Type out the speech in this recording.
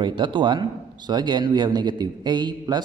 That one. So again, we have negative a plus